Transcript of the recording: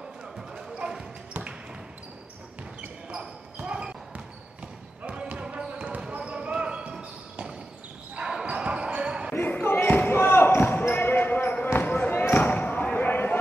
Blisko, blisko!